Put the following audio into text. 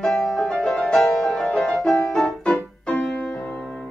(no speech)